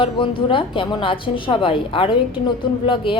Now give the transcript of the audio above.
বন্ধুরা, কেমন আছেন সবাই? আরও একটি নতুন ব্লগে।